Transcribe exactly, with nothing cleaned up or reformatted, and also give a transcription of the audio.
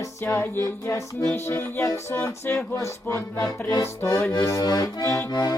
Сяє ясніше, як сонце, Господь на престолі своїй.